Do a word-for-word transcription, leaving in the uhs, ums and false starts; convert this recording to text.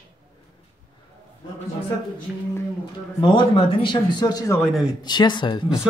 مقصد مواد معدنیش هم بسیار چیز آقای نوید. چی هست؟ بسیار.